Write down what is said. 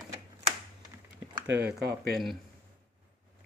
มิเตอร์ก็เป็น